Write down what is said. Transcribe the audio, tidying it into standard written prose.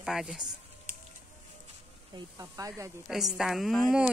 Papayas. Hay papaya, allí también hay Están muy